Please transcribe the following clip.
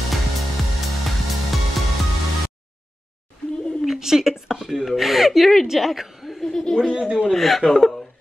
She is. She's awake. You're a jackal. What are you doing in the pillow?